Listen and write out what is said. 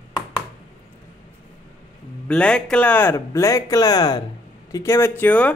Black colour, black colour. ठीक है बच्चों।